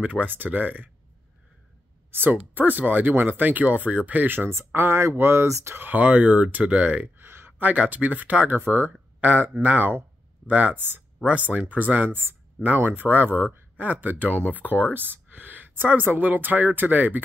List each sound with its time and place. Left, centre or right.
0.0 s speech: right
2.0 s a sound: right
2.5 s speech: right
4.5 s speech: right
5.5 s speech: right
5.8 s speech: right
6.0 s speech: right
7.2 s a sound: right
7.6 s speech: right
8.5 s speech: right
9.2 s speech: right
12.1 s speech: right